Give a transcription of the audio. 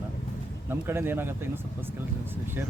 ನಮ್ಮ ಕಡೆಯಿಂದ ಏನಾಗುತ್ತೆ, ಇನ್ನೂ ಸ್ವಲ್ಪ ಸ್ಕಿಲ್ ಶೇರ್.